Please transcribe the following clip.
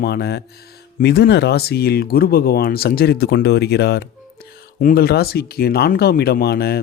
மிதுன ராசியில் குரு பகவான் சஞ்சரித்து கொண்டு வருகிறார். உங்கள் ராசிக்கு 4ஆம் இடமான